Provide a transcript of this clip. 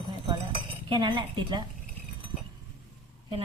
พอแล้ว แค่นั้นแหละติดแล้ว